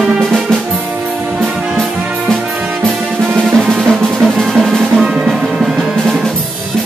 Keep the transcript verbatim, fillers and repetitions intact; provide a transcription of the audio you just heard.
(no speech)